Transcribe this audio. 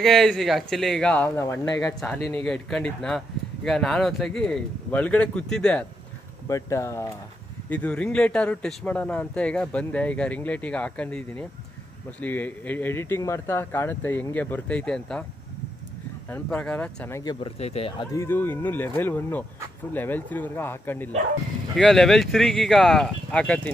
ಈಗ ಆ್ಯಕ್ಚುಲಿ ಈಗ ನಮ್ಮ ಅಣ್ಣ ಈಗ ಚಾಲಿನ ಈಗ ಇಟ್ಕೊಂಡಿದ್ನ. ಈಗ ನಾನು ಹೊತ್ತಾಗಿ ಒಳಗಡೆ ಕೂತಿದ್ದೆ, ಬಟ್ ಇದು ರಿಂಗ್ ಲೈಟಾರು ಟೆಸ್ಟ್ ಮಾಡೋಣ ಅಂತ ಈಗ ಬಂದೆ. ಈಗ ರಿಂಗ್ ಲೈಟ್ ಈಗ ಹಾಕೊಂಡಿದ್ದೀನಿ. ಮೋಸ್ಟ್ಲಿ ಎಡಿಟಿಂಗ್ ಮಾಡ್ತಾ ಕಾಣುತ್ತೆ ಹೆಂಗೆ ಬರ್ತೈತೆ ಅಂತ. ನನ್ನ ಪ್ರಕಾರ ಚೆನ್ನಾಗೇ ಬರ್ತೈತೆ. ಅದು ಇದು ಇನ್ನೂ level 1, full level 3ವರೆಗೆ ಹಾಕೊಂಡಿಲ್ಲ. ಈಗ ಲೆವೆಲ್ 3ಗೆ ಈಗ ಹಾಕತ್ತೀನಿ.